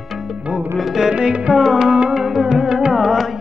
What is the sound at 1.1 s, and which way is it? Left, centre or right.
Music, right.